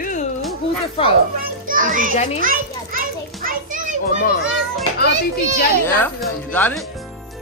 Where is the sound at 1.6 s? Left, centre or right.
Right.